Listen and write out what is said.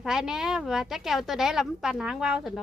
ไผแหน่ว่าจักแก้วตัวใดล่ะมันปั่นหางว่าวซั่นดอก